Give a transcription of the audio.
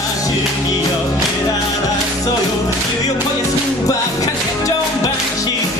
드디어 깨달았어요. 뉴요커의 소박한 생존 방식.